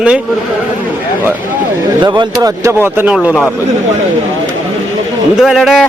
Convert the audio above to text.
ഇതേപോലത്തെ ഒറ്റ പോത്തന്നെ ഉള്ളൂ പറഞ്ഞു. എന്ത് വിലയുടെ?